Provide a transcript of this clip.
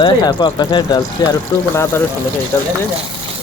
হ্যাঁ, কয়েকটা পেঁয়াজ ঢালছি আর একটু মানে আদা রসুনের পেস্ট ঢালছি।